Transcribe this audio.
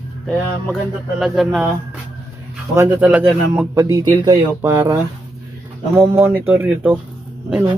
Kaya maganda talaga na magpa-detail kayo para na-monitor nyo to. Ayun.